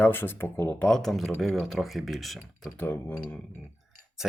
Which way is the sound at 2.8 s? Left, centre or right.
Left.